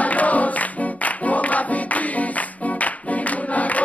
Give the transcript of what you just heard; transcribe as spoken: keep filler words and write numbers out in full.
Ο μαθητής ήμουν.